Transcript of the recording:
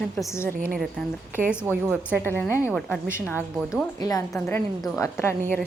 Procedure ಏನಿರುತ್ತೆ ಅಂದರೆ, KSOU ವೆಬ್ಸೈಟಲ್ಲೇ ನೀವು ಅಡ್ಮಿಷನ್ ಆಗ್ಬೋದು. ಇಲ್ಲ ಅಂತಂದರೆ ನಿಮ್ಮದು ಹತ್ರ ನಿಯರೆಸ್ಟ್.